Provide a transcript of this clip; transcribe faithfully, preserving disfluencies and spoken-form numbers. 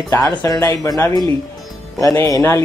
તાર સરડાઈ બનાવેલી અને એના.